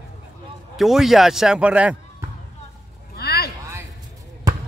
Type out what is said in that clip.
Chuối và sang Phan Rang.